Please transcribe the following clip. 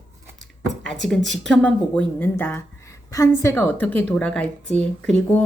아직은 지켜만 보고 있는다. 판세가 어떻게 돌아갈지, 그리고